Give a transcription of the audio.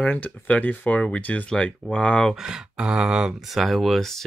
Turned 34, which is like, wow. So I was